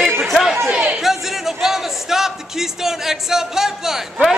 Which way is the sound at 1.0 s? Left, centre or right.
Centre.